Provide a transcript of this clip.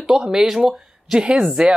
Mesmo de reserva.